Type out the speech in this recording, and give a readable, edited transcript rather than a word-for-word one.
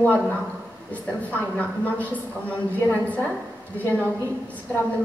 Ładna, jestem fajna i mam wszystko. Mam dwie ręce, dwie nogi i sprawny.